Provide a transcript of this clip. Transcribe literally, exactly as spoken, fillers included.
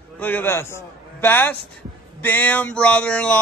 Look at this. Best damn brother-in-law.